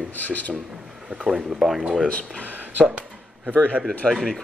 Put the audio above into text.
System, according to the Boeing lawyers. So, we're very happy to take any